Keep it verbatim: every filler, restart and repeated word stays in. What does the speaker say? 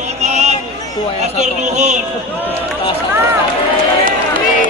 Maaf, hatur nuhun.